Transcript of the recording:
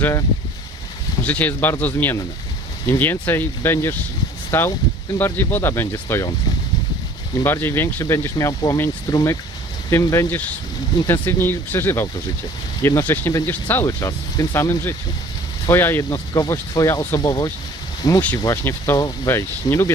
Że życie jest bardzo zmienne. Im więcej będziesz stał, tym bardziej woda będzie stojąca. Im bardziej większy będziesz miał płomień, strumyk, tym będziesz intensywniej przeżywał to życie. Jednocześnie będziesz cały czas w tym samym życiu. Twoja jednostkowość, twoja osobowość musi właśnie w to wejść. Nie lubię